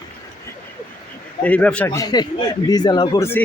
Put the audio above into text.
এই ব্যবসাকে ডিজেলাও করছি।